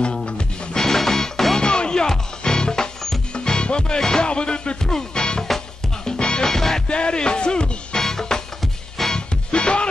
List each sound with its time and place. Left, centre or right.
0.0 s music: left
0.7 s music: centre
1.6 s music: left
2.0 s music: centre
3.6 s music: left
4.8 s music: centre
6.4 s music: centre
6.9 s music: left
8.0 s music: centre
9.0 s music: centre
9.5 s music: left